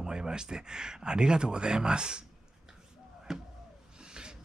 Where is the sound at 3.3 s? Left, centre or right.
Centre.